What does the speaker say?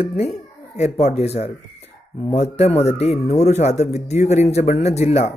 ఏర్పాటు చేశారు. మొట్టమొదటి 100% విద్యుదీకరించబడిన జిల్లా.